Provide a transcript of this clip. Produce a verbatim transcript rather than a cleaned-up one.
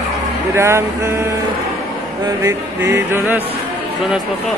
Di dalam di, di Jonas Jonas Foto.